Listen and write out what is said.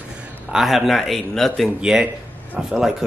I have not ate nothing yet. I feel like cooking.